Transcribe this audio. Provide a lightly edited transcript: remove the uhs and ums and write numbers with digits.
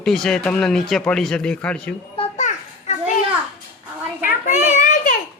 છે, તમને નીચે પડી છે, દેખાડશું. પપ્પા, આપણે.